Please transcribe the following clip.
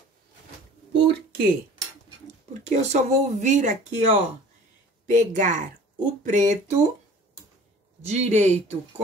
Por quê? Porque eu só vou vir aqui, ó, pegar o preto direito.